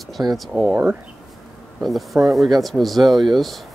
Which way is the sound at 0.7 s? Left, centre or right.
Right.